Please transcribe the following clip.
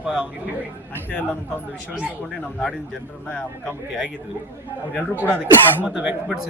ಒಂದು ಅಂತ್ಯ ಇಲ್ಲ ಅನ್ನೋಂಥ ಒಂದು ವಿಷಯವನ್ನು ಇಟ್ಕೊಂಡೇ ನಾವು ನಾಡಿನ ಜನರನ್ನ ಮುಖಾಮುಖಿ ಆಗಿದ್ವಿ. ಅವರೆಲ್ಲರೂ ಕೂಡ ಅದಕ್ಕೆ ಸಹಮತ ವ್ಯಕ್ತಪಡಿಸಿದ್ರು.